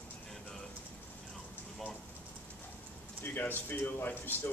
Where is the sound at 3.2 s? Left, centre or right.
Left.